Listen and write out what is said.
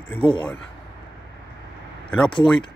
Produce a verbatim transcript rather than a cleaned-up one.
and go on. And our point.